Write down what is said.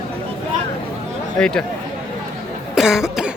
এইটা।